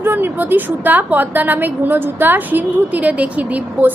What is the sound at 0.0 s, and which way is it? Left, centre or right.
A woman's voice, right.